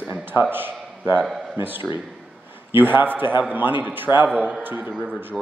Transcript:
And touch that mystery. You have to have the money to travel to the River Jordan.